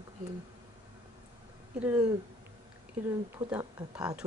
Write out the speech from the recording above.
이를 포장 다.